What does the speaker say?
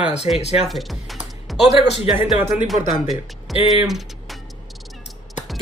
Se hace. Otra cosilla, gente, bastante importante. Que